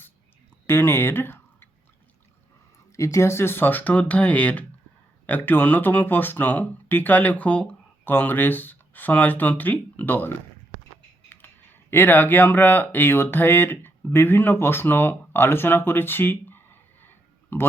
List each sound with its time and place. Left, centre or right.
0.7 s speech: left
2.9 s speech: left